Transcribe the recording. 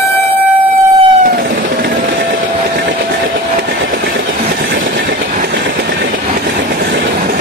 (no speech)